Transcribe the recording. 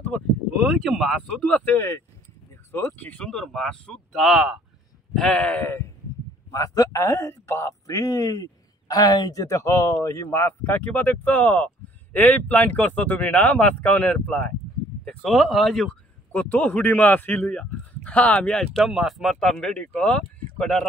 ওই যে মাছও আছে, দেখছো কি সুন্দর মাছ সুদ্ধা। হ্যাঁ মাছ তো, আরে বাপরে, এই যে দেখো এই মাছ কাকিবা দেখছো, এই প্ল্যান করছো তুমি না মাছ খাওয়ানোর প্ল্যান দেখছো? আজ কত হুডি মাছ হিলুইয়া। হ্যাঁ আমি আসতাম মাছ মারতাম বেডি কটা।